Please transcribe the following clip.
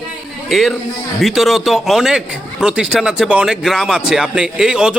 এর ভিতরেও তো অনেক প্রতিষ্ঠান আছে বা অনেক গ্রাম আছে। আপনি এই।